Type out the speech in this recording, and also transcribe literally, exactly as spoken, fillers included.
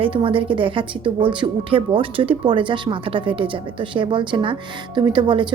তোমাদেরকে দেখাচ্ছি। তো বলছি উঠে বস, যদি পড়ে যাস মাথাটা ফেটে যাবে। তো সে বলছে না, তুমি তো বলেছো।